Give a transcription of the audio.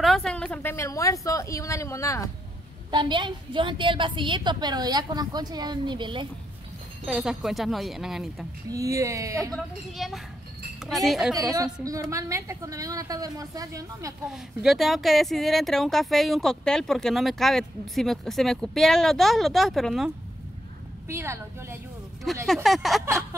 Frozen, me zampé mi almuerzo y una limonada. También, yo sentí el vacillito, pero ya con las conchas ya me nivelé. Pero esas conchas no llenan, Anita. Bien. El Frozen sí llena. Sí, el Frozen sí. Normalmente cuando vengo a la tarde a almorzar, yo no me como. Yo tengo que decidir entre un café y un cóctel porque no me cabe. Si se me cupieran los dos, pero no. Pídalo, yo le ayudo, yo le ayudo.